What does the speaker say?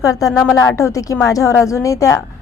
करताना मला आठवते की माझ्यावर अजूनही त्या.